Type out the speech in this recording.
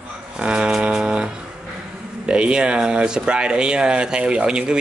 Để subscribe để theo dõi những cái.